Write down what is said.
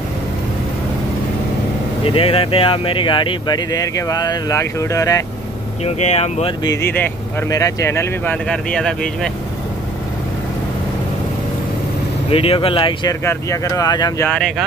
ये देख सकते हैं आप मेरी गाड़ी, बड़ी देर के बाद व्लॉग शूट हो रहा है क्योंकि हम बहुत बिज़ी थे और मेरा चैनल भी बंद कर दिया था बीच में। वीडियो को लाइक शेयर कर दिया करो। आज हम जा रहे हैं कहाँ?